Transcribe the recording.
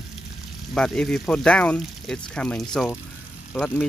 But if you put down, it's coming. So let me